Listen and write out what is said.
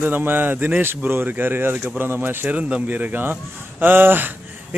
நம்ம தினேஷ் ப்ரோ இருக்காரு, அதுக்கப்புறம் நம்ம ஷெருன் தம்பி இருக்கான்.